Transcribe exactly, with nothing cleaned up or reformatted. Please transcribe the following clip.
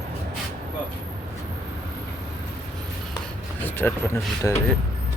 Start பண்ண சொல்லிட்டாரு.